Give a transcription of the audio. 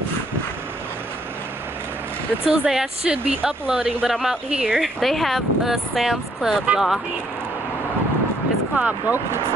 The Tuesday I should be uploading, but I'm out here. They have a Sam's Club, y'all. It's called Boku.